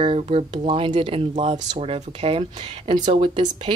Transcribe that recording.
We're blinded in love, sort of, okay? And so with this Page